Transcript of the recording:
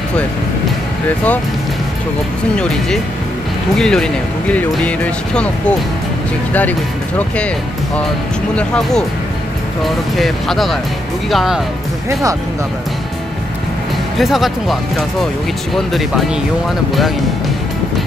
에서. 그래서 저거 무슨 요리지? 독일 요리네요. 독일 요리를 시켜놓고 지금 기다리고 있습니다. 저렇게 주문을 하고 저렇게 받아가요. 여기가 무슨 회사 앞인가 봐요. 회사 같은 거 앞이라서 여기 직원들이 많이 이용하는 모양입니다.